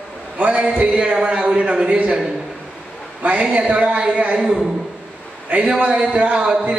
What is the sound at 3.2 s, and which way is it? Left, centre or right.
Speech, right.